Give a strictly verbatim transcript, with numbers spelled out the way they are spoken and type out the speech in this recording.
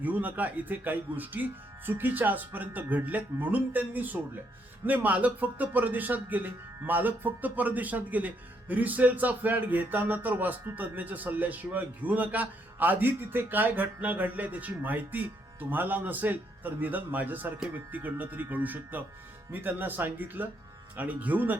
घेऊ नका, इथे काही गोष्टी चुकीच्या आजपर्यंत घडल्यात म्हणून त्यांनी सोडल्या. नाही, मालक फक्त परदेशात गेले, मालक फक्त परदेशात गेले. रिसेलचा फ्लॅट घेताना तर वास्तुतज्ञाच्या सल्ल्याशिवाय घेऊ नका. आधी तिथे काय घटना घडल्या त्याची माहिती तुम्हाला नसेल तर निदान माझ्यासारख्या व्यक्तीकडनं तरी कळू शकतं. मी त्यांना सांगितलं आणि घेऊ नका.